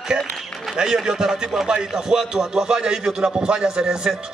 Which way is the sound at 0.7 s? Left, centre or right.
Centre.